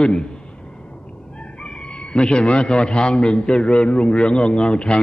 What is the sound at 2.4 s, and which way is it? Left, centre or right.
A man's voice, left.